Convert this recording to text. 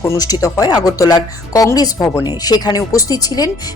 অনুষ্ঠিত হয় আগরতলার কংগ্রেস ভবনে। সেখানে উপস্থিত ছিলেন।